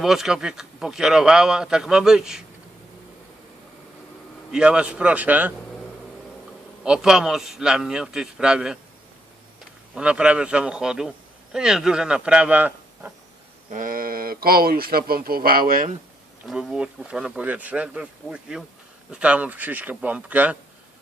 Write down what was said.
Boska pokierowała, tak ma być. I ja was proszę o pomoc dla mnie w tej sprawie, o naprawę samochodu. To nie jest duża naprawa. Koło już napompowałem, bo było spuszczone powietrze, jak to spuścił. Dostałem od Krzyśka pompkę.